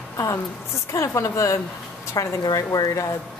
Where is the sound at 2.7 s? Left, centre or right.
Left.